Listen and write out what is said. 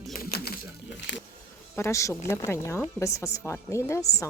Порошок для прання безфосфатний йде.